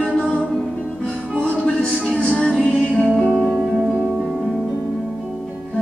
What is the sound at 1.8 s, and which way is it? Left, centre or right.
Music, centre.